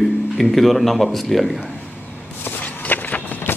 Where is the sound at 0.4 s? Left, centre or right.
Centre.